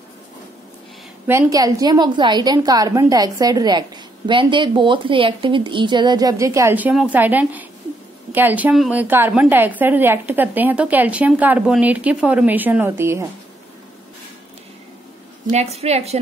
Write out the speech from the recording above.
When calcium oxide and carbon dioxide react, when they both react with each other, जब ये calcium oxide and calcium carbon dioxide react करते हैं तो calcium carbonate की formation होती है। Next reaction.